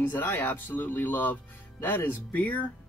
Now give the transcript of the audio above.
That I absolutely love. That is beer.